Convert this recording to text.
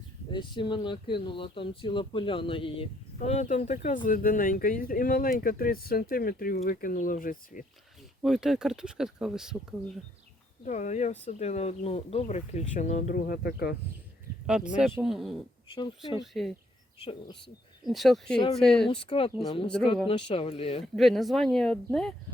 Сімена кинула, там ціла поляна її. Вона там така зледененька і маленька, 30 сантиметрів викинула вже цвіт. Ой, та картошка така висока вже. Да, я всадила одну добре кільчану, а друга така. А це, Менше. по-моєму, Шалфей. шалфей. Шалфей, Шавлія це мускатна, друга. мускатна шавлія. Дві названня одне,